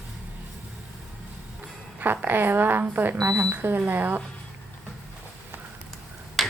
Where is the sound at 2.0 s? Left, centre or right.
Right.